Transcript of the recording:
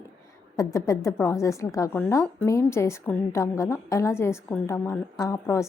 పెద్ద పెద్ద ప్రాసెస్లు కాకుండా మేము చేసుకుంటాం కదా, ఎలా చేసుకుంటాం అని ఆ ప్రాసెస్.